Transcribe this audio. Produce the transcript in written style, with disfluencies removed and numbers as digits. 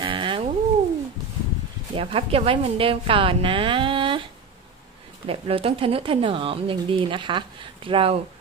เดี๋ยวพับเก็บไว้เหมือนเดิมก่อนนะ แบบเราต้องทนุถนอมอย่างดีนะคะ เรา